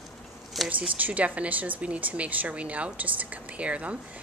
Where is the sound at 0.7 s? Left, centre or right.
Right.